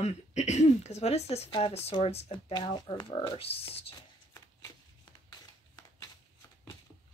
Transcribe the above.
Because what is this Five of Swords about reversed?